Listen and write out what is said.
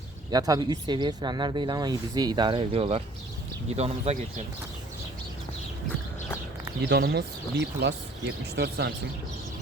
Ya tabi üst seviye frenler değil ama bizi idare ediyorlar. Gidonumuza geçelim. Gidonumuz B Plus 74 santim.